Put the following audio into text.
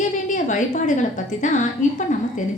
வேண்டிய வழிபாடுகளை பற்றி தான் இப்போ நம்ம தெரிஞ்சு.